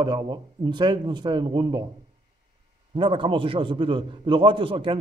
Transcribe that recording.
Aber in seltenen Fällen runter. Ja, da kann man sich also ein bisschen Radius ergänzen.